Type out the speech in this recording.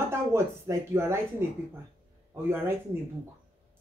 Matter what, it's like you are writing a paper or you are writing a book.